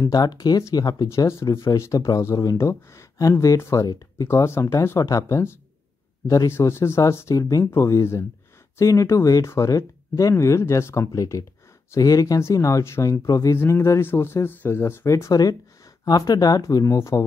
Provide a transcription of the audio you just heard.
In that case, you have to just refresh the browser window and wait for it, because sometimes what happens, the resources are still being provisioned. So you need to wait for it, then we will just complete it. So here you can see now it's showing provisioning the resources, so just wait for it. After that, we'll move forward.